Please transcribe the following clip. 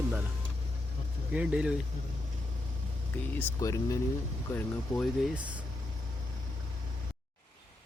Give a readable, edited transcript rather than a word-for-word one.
എന്താ ഏണ്ടേലും ഗൈസ്, കുരങ്ങ് പോയി ഗൈസ്.